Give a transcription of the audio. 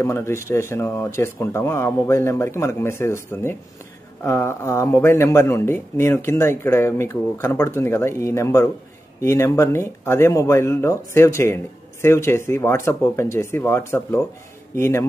మనం రిజిస్ట్రేషన్ చేసుకుంటామో ఆ మొబైల్ నెంబర్కి మనకు మెసేజ్ వస్తుంది. ఆ మొబైల్ నెంబర్ నుండి నేను కింద ఇక్కడ మీకు కనపడుతుంది కదా ఈ నెంబరు, ఈ నెంబర్ని అదే మొబైల్లో సేవ్ చేయండి. సేవ్ చేసి వాట్సాప్ ఓపెన్ చేసి వాట్సాప్లో ఈ నెంబర్.